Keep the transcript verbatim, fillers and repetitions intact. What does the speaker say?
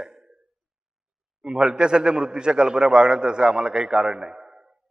भलत्या सलत्या मृत्यूच्या कल्पना बाळगण्यात असं आम्हाला काही कारण नाही.